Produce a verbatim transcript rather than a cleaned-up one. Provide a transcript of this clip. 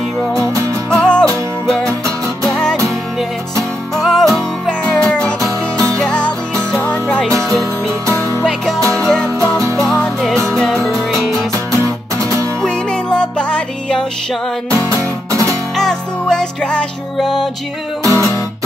Roll over when it's over. I'll take this Cali sunrise with me. Wake up with the fondest memories. We made love by the ocean as the waves crash around you.